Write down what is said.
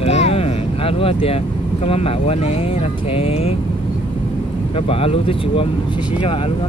À luôn thì có mà mà qua nè, ok. Các bạn alu tôi chịu xí xí cho alu.